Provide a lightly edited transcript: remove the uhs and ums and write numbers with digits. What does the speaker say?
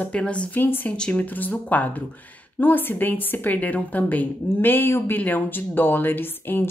Apenas 20 centímetros do quadro. No acidente se perderam também meio bilhão de dólares em